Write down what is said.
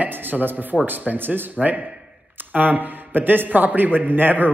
So that's before expenses, right? But this property would never